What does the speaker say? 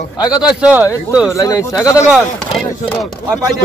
আয় কত আসছো? এই তো লাইন আইছে। আয় কত কন?